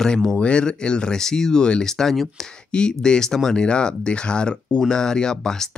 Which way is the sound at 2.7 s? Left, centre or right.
Centre.